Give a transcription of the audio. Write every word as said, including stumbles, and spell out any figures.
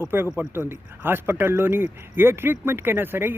ఉపయోగపడుతుంది. హాస్పిటల్లోని ఏ ట్రీట్మెంట్కైనా సరే.